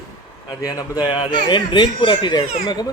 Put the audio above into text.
આજે એના બધા આજે એન ડ્રીમ પૂરા થઈ જાય, તમને ખબર?